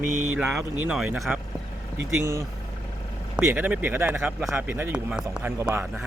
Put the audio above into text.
มีร้าวตรงนี้หน่อยนะครับ จริงๆ เปลี่ยนก็ได้ไม่เปลี่ยนก็ได้นะครับ ราคาเปลี่ยนน่าจะอยู่ประมาณ 2,000 กว่าบาทนะฮะ